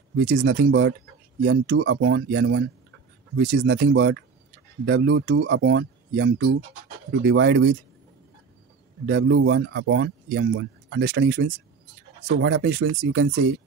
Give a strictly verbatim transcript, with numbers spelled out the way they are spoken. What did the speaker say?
Which is nothing but N two upon N one, which is nothing but W two upon M two to divide with W one upon M one. Understanding, students? So what happens, students, you can say.